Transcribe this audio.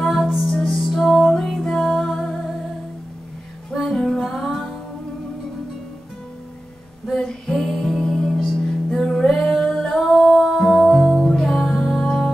That's the story that went around. But here's the real lowdown.